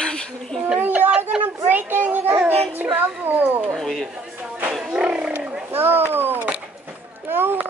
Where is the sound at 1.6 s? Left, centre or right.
Right.